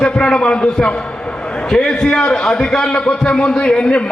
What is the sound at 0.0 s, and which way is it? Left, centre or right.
A man's voice, centre.